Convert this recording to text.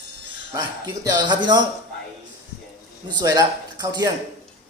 มากินก๋วยเตี๋ยวกันครับพี่น้อง มื้อสวยละข้าวเที่ยง